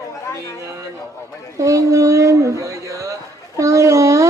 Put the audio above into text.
มีเงิน มีเงิน เยอะ เยอะ